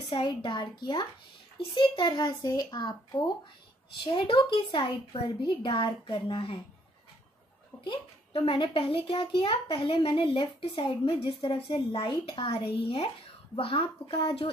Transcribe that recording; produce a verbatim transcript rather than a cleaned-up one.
Side dark किया। इसी तरह से आपको शेडो की साइड पर भी डार्क करना है। ओके, तो मैंने पहले क्या किया, पहले मैंने लेफ्ट साइड में जिस तरफ से लाइट आ रही है वहाँ का जो।